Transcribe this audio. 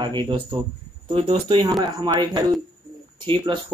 आ गई दोस्तों। तो दोस्तों यहाँ हमारी वैल्यू 3 + 4।